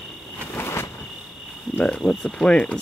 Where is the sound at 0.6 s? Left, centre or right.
Left.